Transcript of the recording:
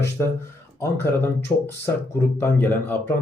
Başta Ankara'dan çok sert gruptan gelen.